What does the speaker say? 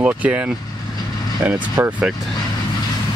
Look in, and it's perfect.